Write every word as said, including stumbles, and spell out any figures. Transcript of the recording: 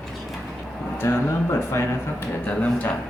จะเริ่มเปิดไฟนะครับ เดี๋ยวจะเริ่มจาก